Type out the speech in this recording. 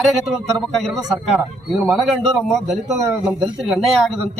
ಕಾರ್ಯಗತವಾಗಿ ತರಬೇಕಾಗಿರೋದು ಸರ್ಕಾರ. ಇದನ್ನು ಮನಗಂಡು ನಮ್ಮ ದಲಿತರಿಗೆ ಅನ್ಯಾಯ ಆಗದಂತೆ.